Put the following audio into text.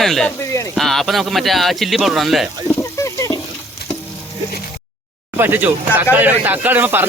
അല്ലേ? ആ, അപ്പൊ നമുക്ക് മറ്റേ ആ ചില്ലി പൗഡർ ആണല്ലേ? പറ്റിച്ചു. തക്കാളി പറഞ്ഞു.